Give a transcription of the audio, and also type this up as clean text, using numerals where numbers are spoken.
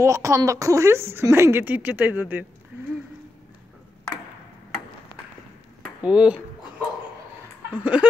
Qandoq qildingiz? Menga tegib ketaydi deb. Oh.